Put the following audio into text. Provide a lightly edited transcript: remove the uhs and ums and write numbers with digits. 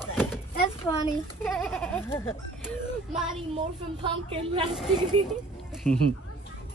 That's funny. Mighty Morphin Pumpkin Rescue.